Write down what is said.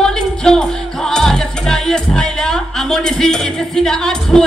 Link you. Cause you see that hairstyle, yeah? I'm money for it. You see that hot clothes.